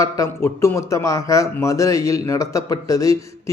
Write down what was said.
ஒட்டுமொத்தமாக மதுரையில் நடத்தப்பட்டது.